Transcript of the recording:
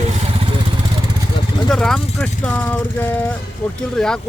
ಅಂದರೆ ರಾಮಕೃಷ್ಣ ಅವ್ರಿಗೆ ವಕೀಲರು ಯಾಕೆ?